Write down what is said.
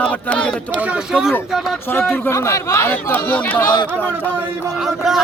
আবার ট্রাফিকের দায়িত্ব পালন করব। তবুও সড়ক দুর্ঘটনায় আরেকটা বোন বা ভাইয়ের প্রাণ যাবে না।